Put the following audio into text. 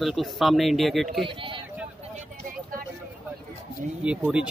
बिल्कुल सामने India gate के ये पूरी।